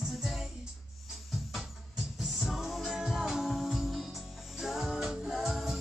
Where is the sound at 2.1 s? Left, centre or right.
Centre.